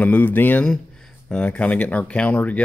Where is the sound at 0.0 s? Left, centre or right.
Left.